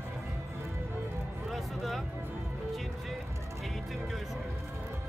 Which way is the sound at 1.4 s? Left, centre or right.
Centre.